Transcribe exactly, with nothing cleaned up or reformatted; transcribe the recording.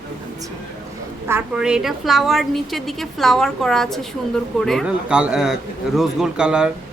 আচ্ছা, তারপরে এটা ফ্লাওয়ার, নিচের দিকে ফ্লাওয়ার করা আছে সুন্দর করে। Rose gold colour.